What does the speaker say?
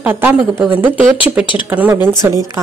10ஆம் வகுப்பு வந்து தேர்ச்சி பெற்றிருக்கணும் அப்படின்னு சொல்லியிருக்காங்க.